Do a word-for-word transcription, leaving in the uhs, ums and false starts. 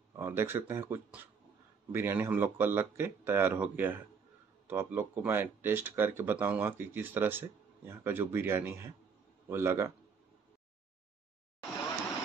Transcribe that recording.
और देख सकते हैं कुछ बिरयानी हम लोग का लग के तैयार हो गया है। तो आप लोग को मैं टेस्ट करके बताऊंगा कि किस तरह से यहाँ का जो बिरयानी है वो लगा।